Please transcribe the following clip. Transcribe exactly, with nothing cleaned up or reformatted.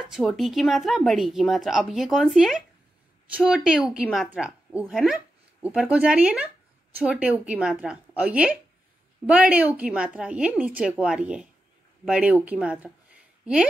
छोटी की मात्रा, बड़ी की मात्रा। अब ये कौन सी है? छोटे ऊ की मात्रा, ऊ है ना, ऊपर को जा रही है ना, छोटे ऊ की मात्रा। और ये बड़े ऊ की मात्रा, ये नीचे को आ रही है, बड़े ऊ की मात्रा। ये।